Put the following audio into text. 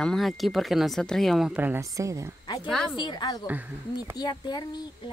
Estamos aquí porque nosotros íbamos para la sede. Hay que decir algo. Ajá. Mi tía Termi.